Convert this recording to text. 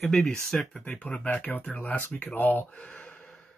It made me sick that they put him back out there last week at all.